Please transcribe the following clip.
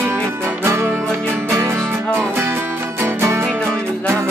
Hate the road when you're missing home. Only know you love.